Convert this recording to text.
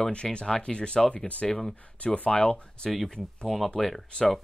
Go and change the hotkeys yourself. You can save them to a file so you can pull them up later. So.